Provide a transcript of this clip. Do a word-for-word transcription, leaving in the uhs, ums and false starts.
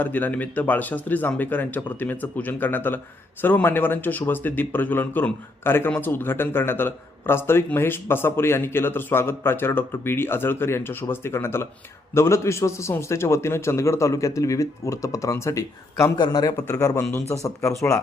दिनानिमित्त बाळशास्त्री जांभेकर यांच्या प्रतिमेचं पूजन करण्यात आलं. सर्व मान्यवरांच्या शुभहस्ते दीप प्रज्वलन करून कार्यक्रमाचं उद्घाटन करण्यात आलं. प्रास्ताविक महेश बसापुरे यांनी केलं, तर स्वागत प्राचार्य डॉक्टर बी डी आजळकर यांच्या शुभहस्ते करण्यात आलं. दौलत विश्वस्त संस्थेच्या वतीनं चंदगड तालुक्यातील विविध वृत्तपत्रांसाठी काम करणाऱ्या पत्रकार बंधूंचा सत्कार सोहळा.